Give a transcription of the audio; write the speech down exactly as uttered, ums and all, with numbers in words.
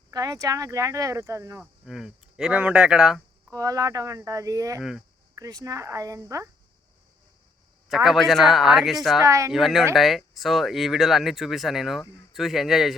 కానీ చాలా గ్రాండ్గా జరుగుతుంది నువ్వు. ఉమ్. ఏమేమి ఉంటాయి అక్కడ? కోలాటం ఉంటుంది. ఉమ్. కృష్ణ అదేంబా చెక్క భజన, ఆర్కెస్ట్రా, ఆర్కెస్ట్రా అన్నీ ఇవన్నీ ఉంటాయి. సో ఈ వీడియోలో అన్ని చూపిస్తాను నేను, చూసి ఎంజాయ్ చేసి.